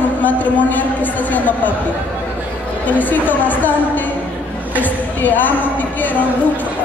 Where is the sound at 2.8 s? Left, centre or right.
Left.